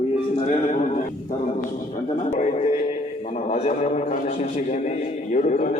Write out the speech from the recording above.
నరేంద్రపురం ప్రారంభిస్తున్నారు, అంతేనా? అయితే మన రాజానగరం కాన్స్టిట్యున్సీ కానీ 7.